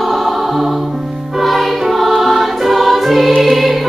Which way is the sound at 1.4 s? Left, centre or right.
Centre.